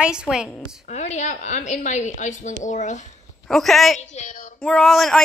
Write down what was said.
Ice wings. I already have. I'm in my ice wing aura. Okay. Me too. We're all in